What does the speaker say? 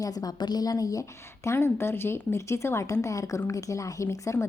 आज वापरलेला नाही आहे. त्यानंतर जे मिरचीचं वाटण तयार करून घेतलेलं आहे मिक्सरमध्ये.